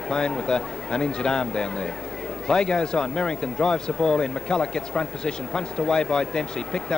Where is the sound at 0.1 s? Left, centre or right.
Left.